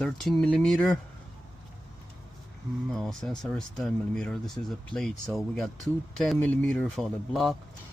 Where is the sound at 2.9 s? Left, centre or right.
Centre.